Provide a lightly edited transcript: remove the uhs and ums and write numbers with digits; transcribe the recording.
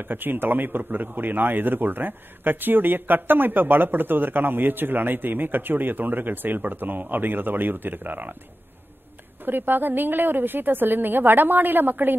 கட்சியின் தலைமை பொறுப்பில் இருக்கக்கூடிய நான் எதிர்கொள்றேன். கட்சியுடைய கட்டமைப்பை பலப்படுத்துவதற்கான முயற்சிகள் அனைத்தையுமே கட்சியுடைய தொண்டர்கள் செயல்படுத்தணும் அப்படிங்கிறத வலியுறுத்தி இருக்கிறார் ஆனந்தி. குறிப்பாக நீங்களே ஒரு விஷயத்தை சொல்லியிருந்தீங்க, வடமாநில மக்களின்